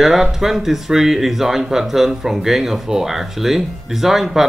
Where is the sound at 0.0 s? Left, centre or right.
Centre.